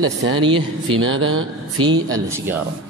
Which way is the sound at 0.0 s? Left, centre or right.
Right.